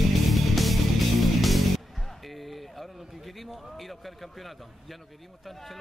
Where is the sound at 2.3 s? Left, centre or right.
Centre.